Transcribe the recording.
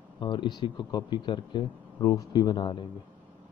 और इसी को कॉपी करके रूफ भी बना लेंगे।